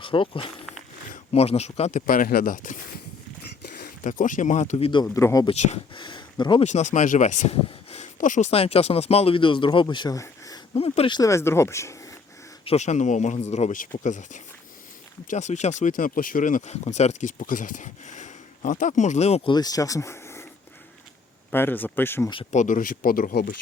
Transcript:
Року можна шукати, переглядати. Також є багато відео Дрогобича. Дрогобич у нас майже весь. То, що останнім часом у нас мало відео з Дрогобича, але ми перейшли весь Дрогобич. Що ще нового можна з Дрогобича показати? Час від часу вийти на площу ринок, концерт якийсь показати. А так, можливо, колись часом перезапишемо ще подорожі по Дрогобичу.